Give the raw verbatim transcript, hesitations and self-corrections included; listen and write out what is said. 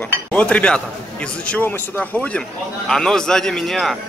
Вот, ребята, из-за чего мы сюда ходим, оно сзади меня.